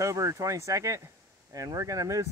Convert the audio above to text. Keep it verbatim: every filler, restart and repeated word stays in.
October twenty-second, and we're gonna move.